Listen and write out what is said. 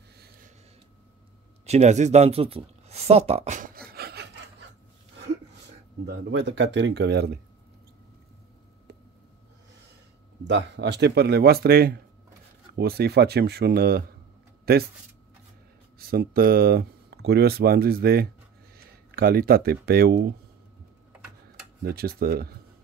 Cine a zis Dan Țuțu? Sata! Da, nu mai dă Caterinca, mi-arde. Da, aștept părerile voastre. O să-i facem și un test. Sunt curios, v-am zis, de calitate. PU, de acest.